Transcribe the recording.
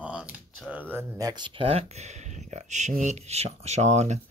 On to the next pack. We got Sean.